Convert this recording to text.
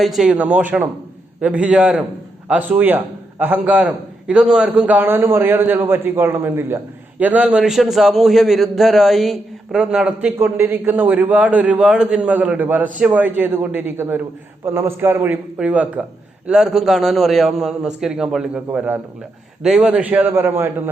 ചെയ്യുന്ന മോഷണം, വ്യഭിചാരം, അസൂയ, അഹങ്കാരം, ഇതൊന്നും ആർക്കും കാണാനും അറിയാനും ചിലപ്പോൾ പറ്റിക്കൊള്ളണമെന്നില്ല. എന്നാൽ മനുഷ്യൻ സാമൂഹ്യ വിരുദ്ധരായി നടത്തിക്കൊണ്ടിരിക്കുന്ന ഒരുപാട് ഒരുപാട് തിന്മകളുണ്ട്. പരസ്യമായി ചെയ്തുകൊണ്ടിരിക്കുന്ന ഒരു, ഇപ്പം നമസ്കാരം ഒഴിവാക്കുക, എല്ലാവർക്കും കാണാനും അറിയാം, നമസ്കരിക്കാൻ പള്ളിക്കൊക്കെ വരാറില്ല. ദൈവനിഷേധപരമായിട്ട്.